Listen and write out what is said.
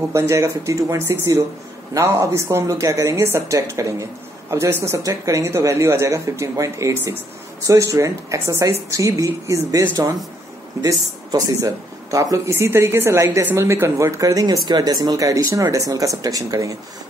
बन जाएगा 52.60। नाउ अब इसको हम लोग क्या करेंगे, सब्ट्रैक्ट करेंगे। अब जब इसको सब्ट्रैक्ट करेंगे तो वैल्यू आ जाएगा 15.86। So student, exercise 3B is based on this procedure. तो आप लोग इसी तरीके से लाइक डेसिमल में कन्वर्ट कर देंगे, उसके बाद डेसिमल का एडिशन और डेसिमल का सब्ट्रैक्शन करेंगे।